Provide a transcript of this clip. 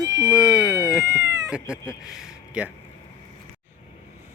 Mü. Gel.